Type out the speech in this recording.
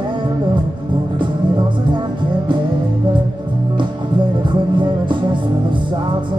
Moving turning on a napkin, baby. I played a quick game of chess with the salt.